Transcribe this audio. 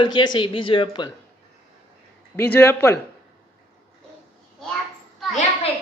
કે છે ઈ બીજું એપલ, બીજું એપલ.